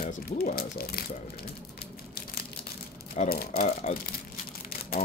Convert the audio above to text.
Has a blue eyes off inside of there. I don't.